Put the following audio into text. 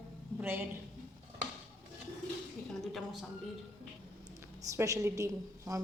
Bread, এখানে দুইটা মোসাম্বির, specially ডিম।